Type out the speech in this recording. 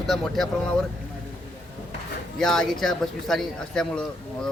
मोठ्या प्रमाणावर या आगीच्या भस्मीस्थानी असल्यामुळं.